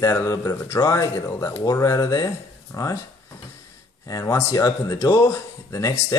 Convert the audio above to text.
That a little bit of a dry, get all that water out of there, right? And once you open the door, the next step.